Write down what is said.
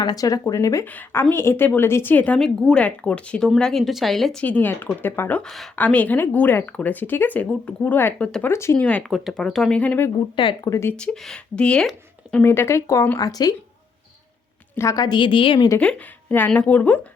নাড়াচাড়া করে নেবে। আমি এতে বলে দিচ্ছি, এতে আমি গুড় অ্যাড করছি, তোমরা কিন্তু চাইলে চিনি অ্যাড করতে পারো। আমি এখানে গুড় অ্যাড করেছি, ঠিক আছে? গুড়ও অ্যাড করতে পারো, চিনিও অ্যাড করতে পারো। তো আমি এখানে এবার গুড়টা অ্যাড করে দিচ্ছি, দিয়ে আমি এটাকে কম আঁচেই ঢাকা দিয়ে দিয়ে আমি এটাকে রান্না করব।